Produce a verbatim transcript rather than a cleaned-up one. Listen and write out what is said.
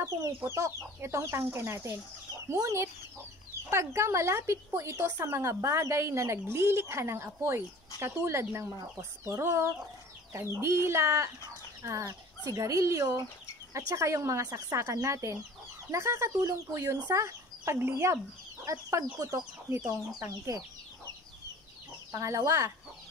Pumuputok itong tangke natin. Ngunit, pagka malapit po ito sa mga bagay na naglilikha ng apoy, katulad ng mga posporo, kandila, uh, sigarilyo, at saka yung mga saksakan natin, nakakatulong po yun sa pagliyab at pagputok nitong tangke. Pangalawa,